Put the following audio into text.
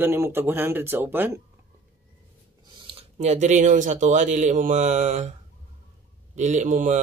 Gani mo tag 100 sa uban. Nya diri noon sa tuwa dili mo ma.